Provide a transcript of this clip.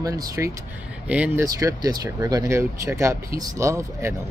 Street in the Strip District. We're going to go check out Peace, Love, and